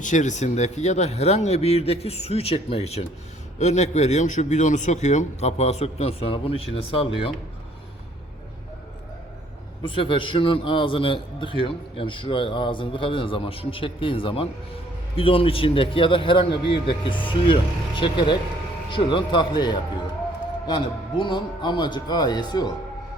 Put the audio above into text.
İçerisindeki ya da herhangi bir yerdeki suyu çekmek için. Örnek veriyorum, şu bidonu sokuyorum. Kapağı soktuktan sonra bunun içine sallıyorum. Bu sefer şunun ağzını tıkıyorum. Yani şuraya ağzını tıkadığın zaman, şunu çektiğin zaman bidonun içindeki ya da herhangi bir yerdeki suyu çekerek şuradan tahliye yapıyor. Yani bunun amacı, gayesi o.